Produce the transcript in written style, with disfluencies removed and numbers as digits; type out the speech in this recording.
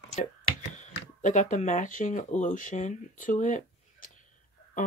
I got the matching lotion to it.